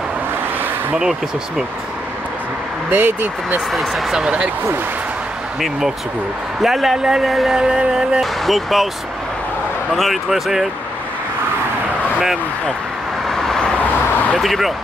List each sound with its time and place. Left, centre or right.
2.9 s speech: right
3.7 s speech: centre
4.2 s music: centre
5.6 s music: centre
7.2 s speech: centre
7.5 s music: centre
8.5 s speech: centre
9.9 s speech: centre
13.3 s vehicle: centre
13.8 s a sound: left
14.4 s speech: centre